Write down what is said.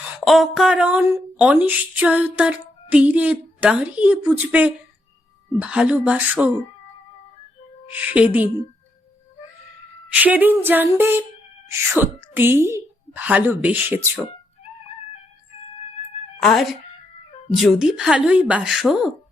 অকারণ অনিশ্চয়তার তীরে দাঁড়িয়ে বুঝবে ভালোবাসো, সেদিন সেদিন জানবে সত্যি ভালোবেসেছ। আর যদি ভালোই বাসো।